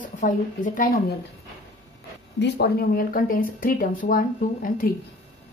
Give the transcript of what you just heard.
5 is a trinomial. This polynomial contains three terms 1, 2 and 3.